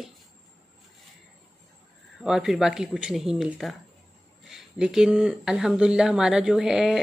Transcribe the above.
और फिर बाकी कुछ नहीं मिलता। लेकिन अल्हम्दुलिल्लाह हमारा जो है।